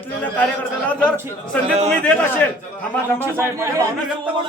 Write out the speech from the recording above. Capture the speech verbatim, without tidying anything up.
कार्यकर्त्याला जर संधी तुम्ही देत असेल, थांबा थांबा साहेब, माझ्या भावना व्यक्त करू.